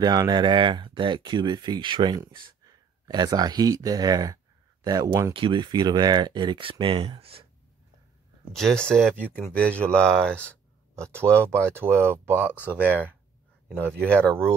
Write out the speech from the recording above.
Down that air, that cubic feet shrinks. As I heat the air, that 1 cubic feet of air, it expands. Just say if you can visualize a 12 by 12 box of air. You know, if you had a ruler.